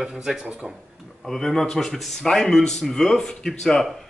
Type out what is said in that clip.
5, 6 rauskommen. Aber wenn man zum Beispiel zwei Münzen wirft, gibt es ja